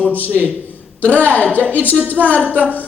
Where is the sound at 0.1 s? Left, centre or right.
Left.